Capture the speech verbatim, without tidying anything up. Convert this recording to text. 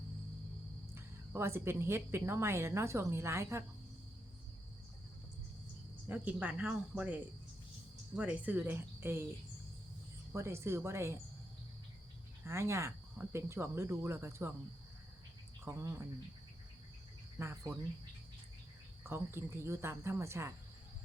เพราะว่าสิเป็นเฮ็ดเป็นหน่อไม้แล้วเนาะช่วงนี้หลายคัก แล้วกินบ้านเฮาบ่ได้ บ่ได้ซื้อได้เอ บ่ได้ซื้อบ่ได้ หายากมันเป็นช่วงฤดูแล้วก็ช่วง ของอัน หน้าฝน ของกินที่อยู่ตามธรรมชาติ